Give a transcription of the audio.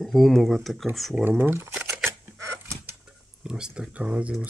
Гумова така форма. Ось така з.